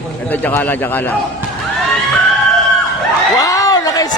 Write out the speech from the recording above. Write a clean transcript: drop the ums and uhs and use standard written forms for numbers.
Ito, Jakala, Jakala. Wow! Naka